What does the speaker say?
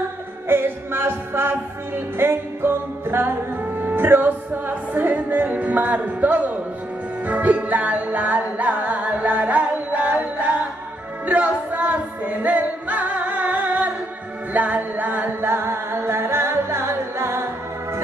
Es más fácil encontrar rosas en el mar. Todos. Y la, la, la, la, la, la, la, rosas en el mar. La, la, la, la, la, la, la.